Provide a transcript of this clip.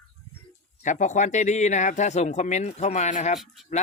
ครับพอควานใจดีนะครับ ถ้าส่งคอมเมนต์เข้ามานะครับ